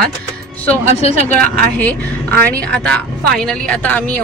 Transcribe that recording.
So असं सगळं आहे. आणि आता फायनली आता आम्ही.